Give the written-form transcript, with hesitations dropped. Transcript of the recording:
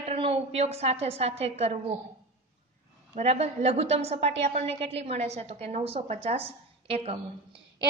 નો ઉપયોગ સાથે સાથે કરવો, બરાબર? લઘુત્તમ સપાટી આપણને કેટલી મળે છે? તો કે 950 એકમો.